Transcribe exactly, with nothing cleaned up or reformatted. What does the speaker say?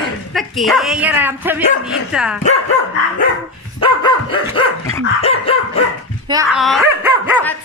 Na geh, ihr räumt mir nicht. Hör auf.